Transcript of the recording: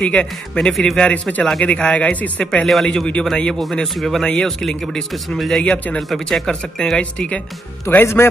ठीक है। मैंने फ्री फायर इसमें चला के दिखाया गाइस। इससे पहले वाली जो वीडियो बनाई है वो मैंने उसी पे बनाई है, उसकी लिंक भी डिस्क्रिप्शन मिल जाएगी, आप चैनल पर भी चेक कर सकते हैं गाइस, ठीक है। तो गाइस मैं